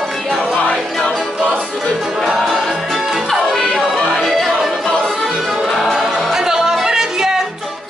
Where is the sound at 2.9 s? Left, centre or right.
Centre.